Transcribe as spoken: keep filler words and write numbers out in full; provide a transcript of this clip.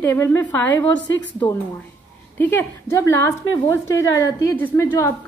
Table में five और six दोनों आए, ठीक है। जब लास्ट में वो स्टेज आ जाती है जिसमें जो आपका।